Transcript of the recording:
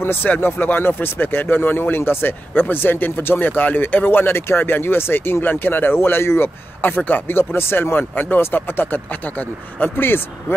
Yourself, enough love and enough respect. I don't know any link I say. Representing for Jamaica all the way. Everyone in the Caribbean, USA, England, Canada, the whole of Europe, Africa. Big up on yourself, man. And don't stop attacking. And please,